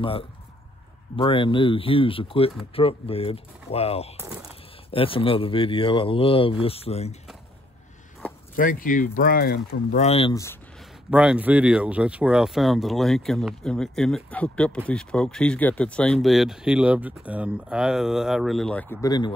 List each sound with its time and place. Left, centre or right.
1.1 s speech: left
4.2 s speech: centre
4.9 s speech: left
8.5 s speech: left
10.3 s speech: centre
11.1 s speech: centre